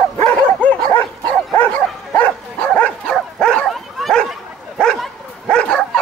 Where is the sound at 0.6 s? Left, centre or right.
Left.